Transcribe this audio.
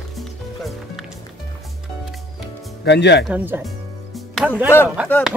గంజాయి. గంజాయి.